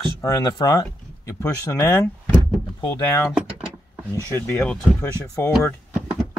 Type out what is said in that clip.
Are in the front. You push them in and pull down, and you should be able to push it forward.